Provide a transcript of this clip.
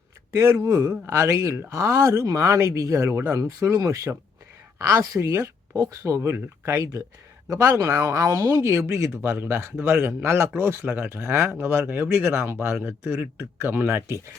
தேர்வு அறையில் 6 மாணவிகளுடன் சிலுமிஷம், ஆசிரியர் போக்சோவில் கைது. இங்கே பாருங்க, அவன் மூஞ்சி எப்படி இருக்குது பாருங்கடா. இந்த பாருங்க, நல்லா க்ளோஸில் காட்டுறேன். இங்கே பாருங்க எப்படி இருக்கிறான் பாருங்க, திருட்டு கம்நாட்டி.